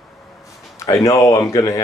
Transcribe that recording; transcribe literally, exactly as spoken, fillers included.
I know I'm gonna have.